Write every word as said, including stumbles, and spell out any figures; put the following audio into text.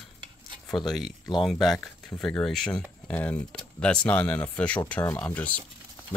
For the long back configuration, and that's not an official term, I'm just